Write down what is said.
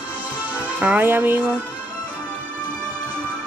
Ay, amigo.